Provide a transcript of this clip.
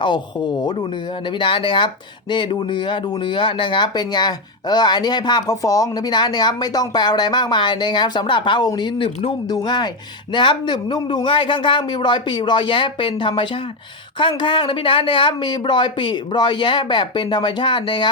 โอ้โห ดูเนื้อนะพี่นะนะครับนี่ดูเนื้อดูเนื้อนะครับเป็นไงอันนี้ให้ภาพเขาฟ้องนะพี่นะนะครับไม่ต้องไปอะไรมากมายนะครับสำหรับพระองค์นี้หนึบนุ่มดูง่ายนะครับหนึบนุ่มดูง่ายข้างๆ มีรอยปีรอยแยะเป็นธรรมชาติ ข้างๆนะพี่นะนะครับมีรอยปีรอยแยะแบบเป็นธรรมชาตินะครับ